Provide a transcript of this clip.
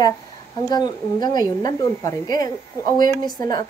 Hanggang ngayon, nandoon pa rin. Kaya kung awareness na lang ang